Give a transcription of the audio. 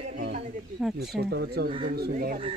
हाँ, ये छोटा बच्चा होता था उसमें बाहर।